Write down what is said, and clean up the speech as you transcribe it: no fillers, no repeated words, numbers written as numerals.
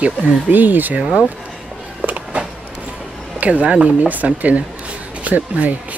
Get one of these, y'all. Because I need me something to put my